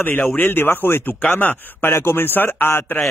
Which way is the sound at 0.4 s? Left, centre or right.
Left.